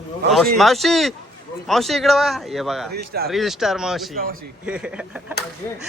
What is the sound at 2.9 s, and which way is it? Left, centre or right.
Speech, right.